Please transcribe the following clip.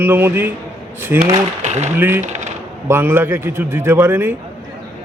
নরেন্দ্র মোদী সিঙ্গুর, হুগলি, বাংলাকে কিছু দিতে পারেনি।